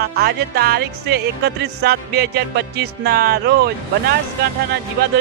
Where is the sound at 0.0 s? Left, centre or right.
Right.